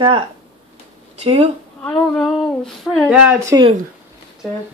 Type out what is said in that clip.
That? 2? I don't know. Frick. Yeah, 2. 2.